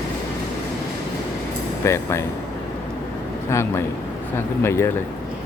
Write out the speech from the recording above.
แปลกใหม่ สร้างใหม่ สร้างขึ้นใหม่เยอะเลย